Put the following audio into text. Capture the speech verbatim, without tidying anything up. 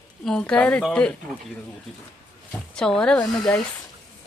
മൂക്കയറിട്ട് ചോര വന്നു ഗൈസ്.